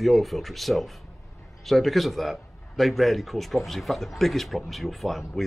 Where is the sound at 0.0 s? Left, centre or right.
Centre.